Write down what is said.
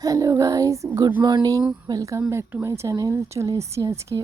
Hello guys, good morning, welcome back to my channel. চলে এসেছি আজকে।